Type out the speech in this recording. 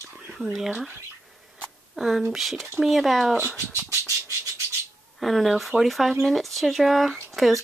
Yeah. She took me about, I don't know, 45 minutes to draw, because